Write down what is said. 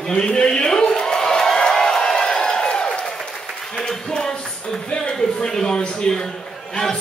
Let me hear you. And of course, a very good friend of ours here,